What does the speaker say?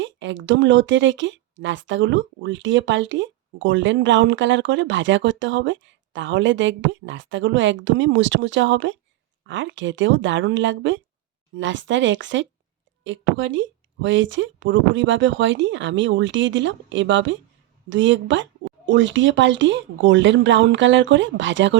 একদম লোতে রেখে নাস্তাগুলো উল্টিয়ে পাল্টিয়ে golden brown colour করে ভাজা করতে হবে। তাহলে দেখবে নাস্তাগুলো একদমই মুচমুচা হবে আর খেতেও দারুণ লাগবে। নাস্তার এক সাইড একটুখানি হয়েছে, পুরোপুরিভাবে হয়নি, আমি উল্টিয়ে দিলাম। এভাবে দুই একবার উল্টিয়ে পাল্টিয়ে golden brown colour করে ভাজা।